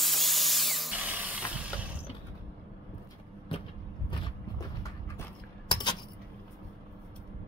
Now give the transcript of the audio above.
(no speech)